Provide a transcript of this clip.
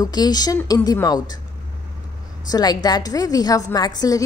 Location in the mouth. So like that way we have maxillary